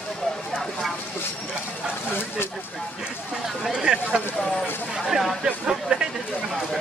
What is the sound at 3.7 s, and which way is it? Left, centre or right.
Speech, centre.